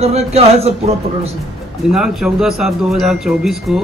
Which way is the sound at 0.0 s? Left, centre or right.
Centre.